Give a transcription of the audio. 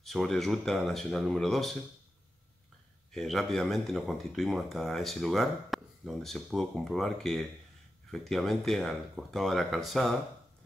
Sobre Ruta Nacional número 12. Rápidamente nos constituimos hasta ese lugar, donde se pudo comprobar que efectivamente al costado de la calzada